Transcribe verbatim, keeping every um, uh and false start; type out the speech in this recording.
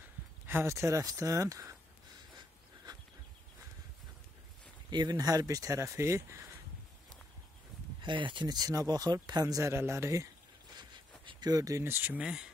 Hər tərəfdən evin hər bir tərəfi həyətin içinə baxır, pəncərələri gördüyünüz kimi.